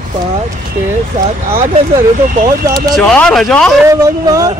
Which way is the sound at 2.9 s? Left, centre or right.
Centre.